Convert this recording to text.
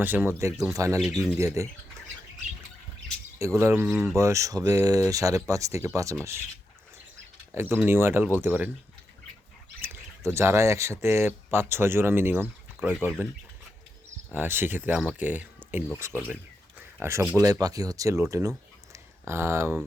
মাসের মধ্যে একদম ফাইনালি ডিম দিয়ে দেয়। এগুলোর বয়স হবে 5.5 থেকে 5 মাস, একদম নিউ অ্যাডাল্ট বলতে পারেন। তো যারা একসাথে 5-6 জোড়া মিনিমাম ক্রয় করবেন, সেক্ষেত্রে আমাকে ইনবক্স করবেন। আর সবগুলাই পাখি হচ্ছে লোটেনো।